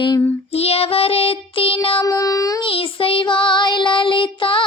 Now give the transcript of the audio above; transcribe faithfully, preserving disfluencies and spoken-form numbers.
எவரெத்தினமும் இசைவாய் Lalitha.